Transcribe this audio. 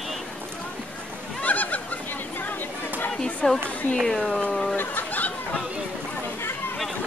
He's so cute.